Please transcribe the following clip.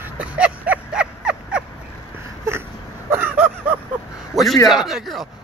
What you telling that girl?